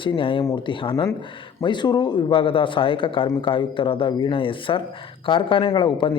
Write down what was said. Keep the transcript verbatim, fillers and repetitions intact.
ನ್ಯಾಯಮೂರ್ತಿ ಆನಂದ್, ಮೈಸೂರು ವಿಭಾಗದ ಸಹಾಯಕ ಕಾರ್ಮಿಕ ಆಯುಕ್ತರಾದ ವೀಣಾ ಎಸ್ ಆರ್, ಕಾರ್ಖಾನೆಗಳ ಉಪ.